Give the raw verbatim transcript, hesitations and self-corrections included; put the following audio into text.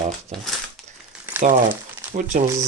Карта. Так, потім.